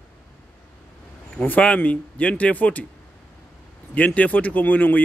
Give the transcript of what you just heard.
On faami? Jentee foti. Jentee foti ko mo woni on.